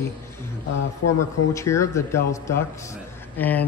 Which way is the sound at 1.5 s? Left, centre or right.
Centre.